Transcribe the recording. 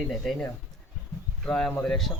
নাই, তাই না? প্রায় আমাদের এক সপ্তাহ।